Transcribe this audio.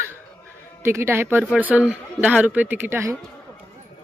Ticket आहे, पर person 10 रुपये ticket आहे.